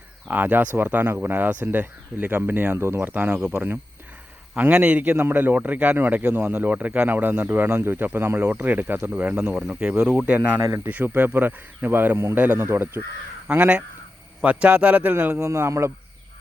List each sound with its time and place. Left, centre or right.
0.3 s speech: right
13.5 s speech: centre
15.4 s a man's voice: right